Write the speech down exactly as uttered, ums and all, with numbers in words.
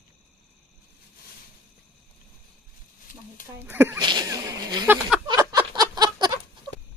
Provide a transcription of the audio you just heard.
Mahikay.